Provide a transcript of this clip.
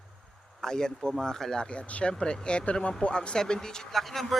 Ayan po mga kalaki. At syempre, eto naman po ang 7-digit lucky number.